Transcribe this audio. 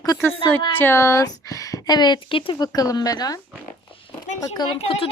Kutusu açacağız. Evet, getir bakalım Beren. Bakalım kutu.